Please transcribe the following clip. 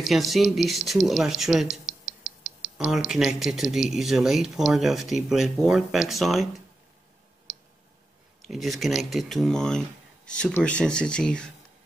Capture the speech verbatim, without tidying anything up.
You can see these two electrodes are connected to the isolate part of the breadboard backside. It is connected to my super sensitive.